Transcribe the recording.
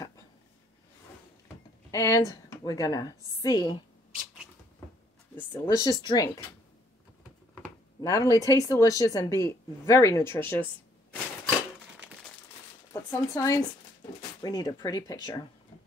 And we're gonna see this delicious drink not only taste delicious and be very nutritious, but sometimes we need a pretty picture.